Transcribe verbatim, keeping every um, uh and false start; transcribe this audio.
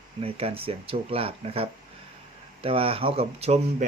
ในการเสี่ยงโชคลาภนะครับ แต่ว่าเขากับชมแบบ